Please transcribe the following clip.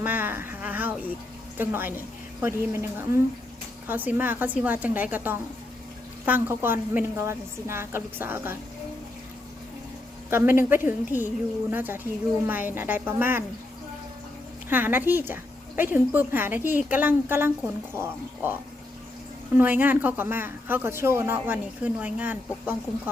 มาหาเฮาอีกจักหน่อยนี่ พอดีแม่หนึ่งก็เขาสิมาเขาสิว่าจังไดก็ต้อง ฟังเขาก่อนแม่หนึ่งก็ว่าจังซี่นะกับลูกสาวก็แม่หนึ่งไปถึงที่อยู่เนาะจ้ะที่อยู่ใหม่นะได้ประมาณ5 นาทีจ้ะไปถึงปุ๊บ5 นาทีกำลังขนของออก หน่วยงานเขาก็มา เขาก็โชว์เนาะว่านี่คือหน่วยงานปกป้องคุ้มครอง